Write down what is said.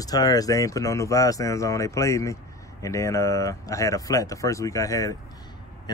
Tires, they ain't put no new valve stems on. They played me. And then I had a flat the first week I had it.